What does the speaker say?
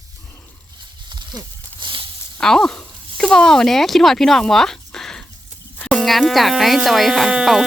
เอาคือบ่เว้าแหน่คิดฮอดพี่น้องบ่ผลงานจากนายจอยค่ะ เป่า